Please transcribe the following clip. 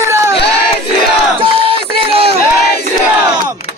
Jai Sriram! Jai Sriram!